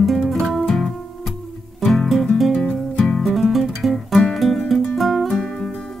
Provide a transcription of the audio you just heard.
(no speech)